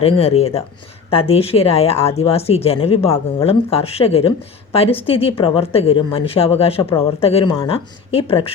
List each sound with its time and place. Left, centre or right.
0.0 s speech: left